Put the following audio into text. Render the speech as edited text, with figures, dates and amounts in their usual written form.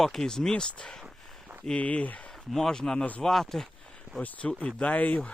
Зміст, і можна назвати ось цю ідею.